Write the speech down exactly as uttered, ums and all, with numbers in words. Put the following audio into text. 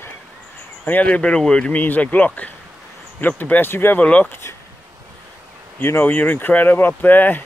And he had a bit of word with me. He's like, look, you look the best you've ever looked. You know, you're incredible up there.